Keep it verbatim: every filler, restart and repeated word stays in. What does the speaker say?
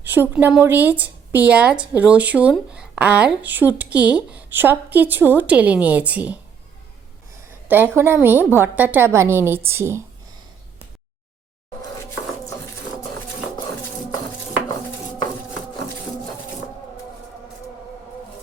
শুকনা মরিচ, পেঁয়াজ, রসুন আর শুটকি সব কিছু টেলে নিয়েছি। তো এখন আমি ভর্তাটা বানিয়ে নিচ্ছি।